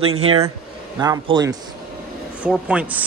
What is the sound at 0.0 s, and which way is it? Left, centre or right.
Speech, right.